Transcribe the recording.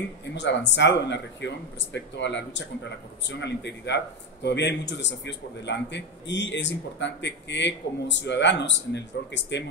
Hemos avanzado en la región respecto a la lucha contra la corrupción, a la integridad. Todavía hay muchos desafíos por delante y es importante que como ciudadanos, en el rol que estemos,